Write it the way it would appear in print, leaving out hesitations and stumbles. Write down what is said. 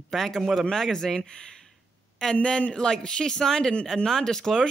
Bank them with a magazine. And then, like, she signed a non-disclosure.